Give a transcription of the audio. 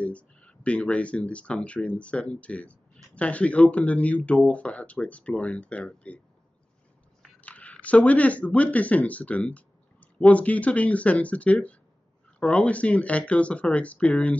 Being raised in this country in the 70s. It actually opened a new door for her to explore in therapy. So with this incident, was Geeta being sensitive, or are we seeing echoes of her experience